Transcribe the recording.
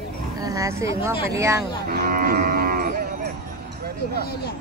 หาซื้องัวไปเลี้ยง